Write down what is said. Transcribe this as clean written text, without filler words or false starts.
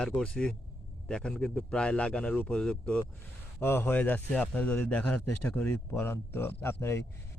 করছি। এখন কিন্তু প্রায় লাগানোর উপযুক্ত হয়ে যাচ্ছে। আপনারা যদি দেখানোর চেষ্টা করি, পরন্ত আপনার এই।